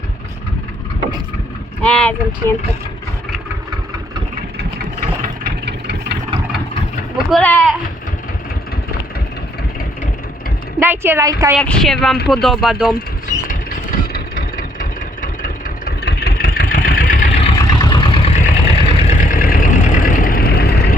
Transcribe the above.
Zamknięte. W ogóle dajcie lajka, jak się wam podoba dom.